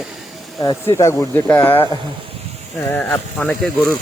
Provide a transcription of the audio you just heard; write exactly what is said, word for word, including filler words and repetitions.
চিটাগুড়, যেটা অনেকে গরুর।